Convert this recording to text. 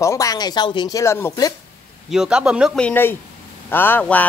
Khoảng 3 ngày sau Thiện sẽ lên một clip vừa có bơm nước mini đó, và.